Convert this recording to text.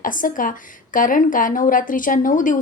असं का? कारण का नवरात्रीच्या 9 दिवस.